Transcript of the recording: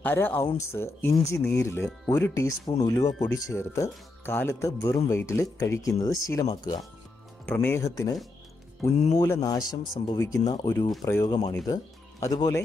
അര ഔൺസ് ഇഞ്ചി നീരിൽ 1 ടീസ്പൂൺ ഉലുവ പൊടി ചേർത്ത് കാലത്ത് വെറും വയറ്റിൽ കഴിക്കുന്നത് ശീലമാക്കുക. പ്രമേഹത്തിന് ഉന്മൂലനാശം സംഭവിക്കുന്ന ഒരു പ്രയോഗമാണിത്. അതുപോലെ.